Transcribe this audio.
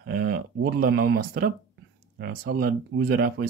Orınların almastırıp, sanlar óz-ara ápiwayı.